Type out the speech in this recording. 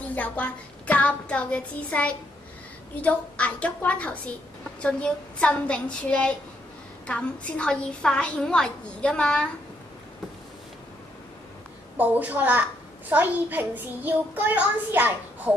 啲有關急救嘅知識。遇到危急關頭時，仲要鎮定處理，咁先可以化險為夷㗎嘛。冇錯啦，所以平時要居安思危，好。